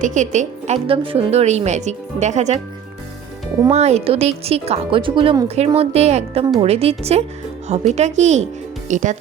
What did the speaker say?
খেতে একদম সুন্দর এই ম্যাজিক, দেখা যাক। ওমা, এ তো দেখছি কাগজগুলো মুখের মধ্যে একদম ভরে দিচ্ছে, হবেটা কি? এটা?